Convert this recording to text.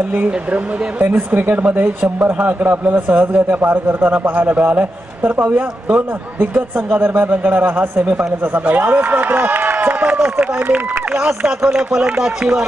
हल्ली टेनिस क्रिकेटमध्ये 100 हा आकडा आपल्याला सहजगत्या पार करताना पाहायला मिळालाय. तर पाहूया दोन दिग्गज संघादरम्यान रंगणारा हा सेमीफायनलचा सामना. यावेळेस मात्र जबरदस्त टायमिंग, क्लास दाखवलाय फलंदाज शिवा.